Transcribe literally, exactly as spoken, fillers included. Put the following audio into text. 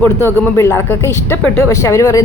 കൊടുത്തു നോക്കുമ്പോൾ പിള്ളേർക്കൊക്കെ ഇഷ്ടപ്പെട്ടു. പക്ഷെ അവർ പറയുന്നത്.